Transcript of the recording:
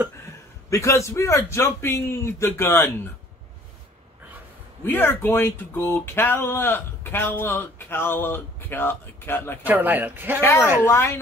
Because we are jumping the gun. We are going to go Carolina.